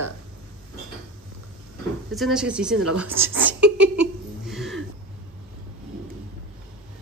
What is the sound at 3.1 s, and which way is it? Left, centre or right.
Speech, right.